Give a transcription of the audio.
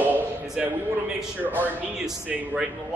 Is that we want to make sure our knee is staying right in